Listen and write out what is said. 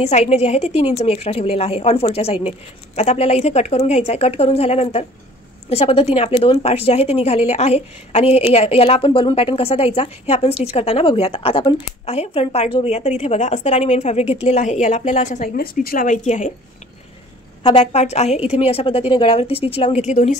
साईडने जे आहे ते 3 इंच मी एक्स्ट्रा ठेवलेला आहे ऑन फोल्डच्या साईडने. आता आपल्याला इथे कट करून घ्यायचं आहे. कट करून झाल्यानंतर अशा पद्धतीने आपले दोन पार्ट्स जे आहे ते निघालेले आहे आणि याला आपण बलून पॅटर्न कसा द्यायचा हे आपण स्टिच करताना बघूयात. आता आपण आहे फ्रंट पार्ट जोडूया. तर इथे बघा, अस्तर आणि मेन फॅब्रिक घेतलेला आहे. याला आपल्याला अशा साईडने स्टिच लावायची आहे. हा बॅक पार्ट आहे. इथे मी अशा पद्धतीने गळ्यावरती स्टिच लावून घेतली दोन्ही.